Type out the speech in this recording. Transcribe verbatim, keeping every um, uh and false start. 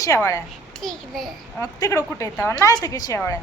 शेवाळ्या? तिकडं कुठे येतं? नाही तर की शेवाळ्या.